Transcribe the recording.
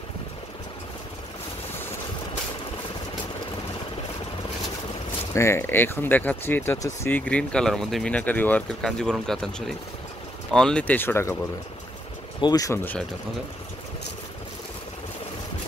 হ্যাঁ, এখন দেখাচ্ছি এটা হচ্ছে sea green colour মধ্যে মিনাকারি ওয়ার্কের কাঞ্জিভরম কাতান শাড়ি, অনলি 2300 টাকা পড়বে। খুবই সুন্দর শাড়িটা। ওকে।